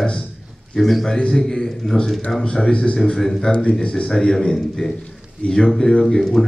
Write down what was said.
Que me parece que nos estamos a veces enfrentando innecesariamente. Y yo creo que una